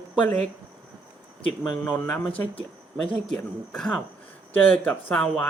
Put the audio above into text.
เปอร์เล็ก จิตเมืองนนท์นะไม่ใช่เกียรติหมู่เก้าเจอกับซาวา